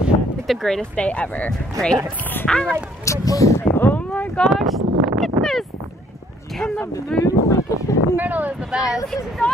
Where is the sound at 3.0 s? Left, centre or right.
Left.